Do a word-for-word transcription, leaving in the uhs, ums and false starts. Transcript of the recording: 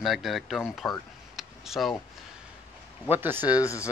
Magnetic dome part. So what this is is